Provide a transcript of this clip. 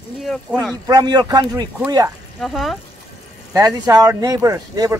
From your country, Korea. That is our neighbor.